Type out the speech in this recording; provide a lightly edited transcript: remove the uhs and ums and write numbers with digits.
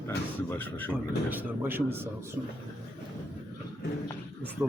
Ben sizi baş başa bırakıyorum. Arkadaşlar, başımız sağ olsun. Usta.